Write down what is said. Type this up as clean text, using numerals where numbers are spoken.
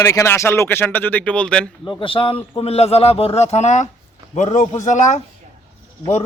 এখানে আসার লোকেশনটা যদি একটু বলতেন। লোকেশন কুমিল্লা জেলা, বরুড়া থানা, বরুড়া উপজেলা।